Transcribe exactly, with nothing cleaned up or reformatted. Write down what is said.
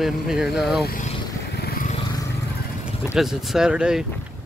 In here now because it's Saturday.